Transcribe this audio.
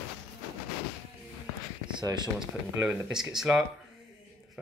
So someone's putting glue in the biscuit slot.